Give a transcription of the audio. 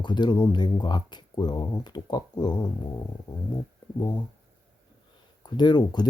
그대로 놓으면 되는 것 같겠고요. 똑같고요. 뭐 그대로.